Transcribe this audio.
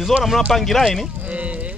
Zoona munapangira ini?